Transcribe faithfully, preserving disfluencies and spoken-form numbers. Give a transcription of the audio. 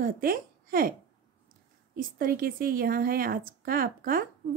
कहते हैं। इस तरीके से यह है आज का आपका।